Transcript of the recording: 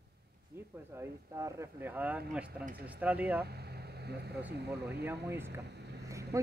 Y pues ahí está reflejada nuestra ancestralidad, nuestra simbología muisca. Muy